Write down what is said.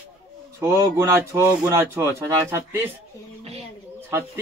6 गुना 6 गुना 6, 6 6 36, 36।